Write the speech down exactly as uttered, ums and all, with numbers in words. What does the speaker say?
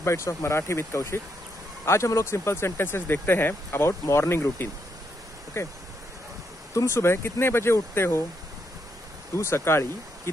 Bites of Marathi with Kaushik. आज हम लोग सिंपल सेंटेंसेस देखते हैं about morning routine. Okay, तुम सुबह कितने बजे उठते हो? तू सकाळी.